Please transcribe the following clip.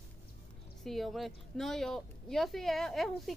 Sí, hombre. No, yo sí, eso sí.